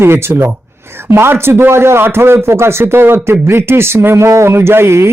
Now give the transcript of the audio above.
দিয়েছিল। মার্চ 2018 প্রকাশিত একটি ব্রিটিশ মেমো অনুযায়ী।